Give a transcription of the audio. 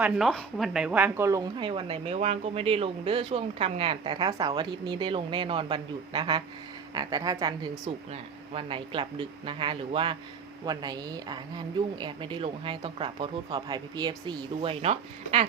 วันเนาะวันไหนว่างก็ลงให้วันไหนไม่ว่างก็ไม่ได้ลงเด้อช่วงทำงาน แต่ถ้าเสาร์อาทิตย์นี้ได้ลงแน่นอนวันหยุดนะคะ แต่ถ้าจันทร์ถึงศุกร์นะวันไหนกลับดึกนะคะ หรือว่าวันไหนงานยุ่งแอดไม่ได้ลงให้ต้องกราบขอโทษขออภัยพี่ FC ด้วยเนาะอ่ะ